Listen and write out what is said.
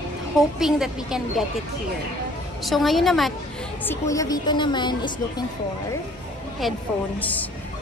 Hoping that we can get it here. So ngayon naman, si Kuya Vito naman is looking for headphones.